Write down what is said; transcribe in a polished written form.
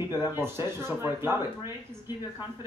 De ambos sets, eso fue clave.